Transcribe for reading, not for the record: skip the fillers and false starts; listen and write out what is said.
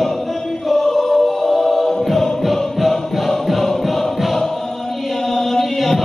Let me go. No, no, no, no, no, no, no.